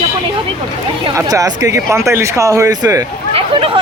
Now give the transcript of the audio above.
যাপন এইভাবেই করতে পারি আমরা। আচ্ছা, আজকে কি পান্তা ইলিশ খাওয়া হয়েছে? এখনো।